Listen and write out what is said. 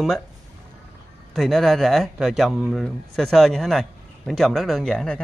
Á thì nó ra rễ rồi trồng sơ sơ như thế này, mình trồng rất đơn giản thôi.